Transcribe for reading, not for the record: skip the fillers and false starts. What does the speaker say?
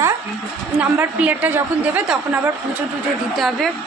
Number প্লেটটা যখন দেবে তখন আবার পুজো টুজো দিতে হবে।